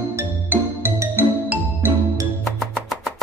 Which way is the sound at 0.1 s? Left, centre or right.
Right.